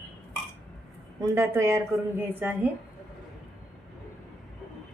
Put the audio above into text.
उंडा तयार करून घ्यायचा आहे.